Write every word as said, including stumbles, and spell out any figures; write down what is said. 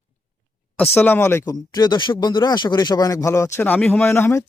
আসসালামু আলাইকুম প্রিয় দর্শক বন্ধুরা, আশা করি সবাই অনেক ভালো আছেন। আমি হুমায়ুন আহমেদ।